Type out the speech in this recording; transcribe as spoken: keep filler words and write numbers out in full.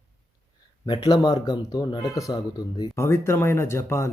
మెట్ల మార్గంతో నడక సాగుతుంది. పవిత్రమైన జపాలి.